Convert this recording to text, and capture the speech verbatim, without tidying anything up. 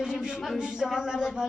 Şu, şu zamanlarda.